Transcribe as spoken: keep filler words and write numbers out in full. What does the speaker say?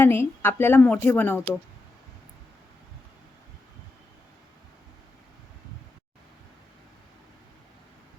आपल्याला मोठे बनवतो.